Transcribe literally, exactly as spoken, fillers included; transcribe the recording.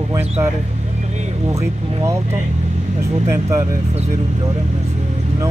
Aguentar o ritmo alto, mas vou tentar fazer o melhor, mas não.